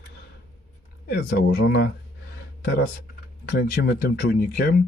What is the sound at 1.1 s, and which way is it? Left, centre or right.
Speech, left.